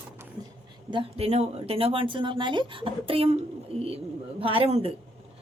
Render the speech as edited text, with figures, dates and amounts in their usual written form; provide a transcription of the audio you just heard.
ഇതാ ten of wands എന്ന് പറഞ്ഞാൽ അത്രയും ഭാരമുണ്ട്.